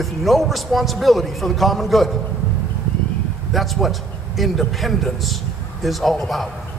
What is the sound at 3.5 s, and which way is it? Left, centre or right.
A man's voice, centre.